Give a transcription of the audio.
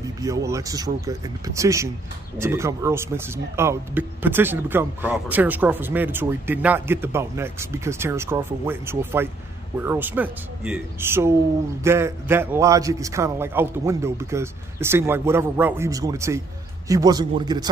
WBO, Alexis Rocha, and the petition to become Errol Spence's petition to become Crawford. Terence Crawford's mandatory did not get the bout next because Terence Crawford went into a fight with Errol Spence. Yeah. So that logic is kind of like out the window because it seemed like whatever route he was going to take, he wasn't going to get a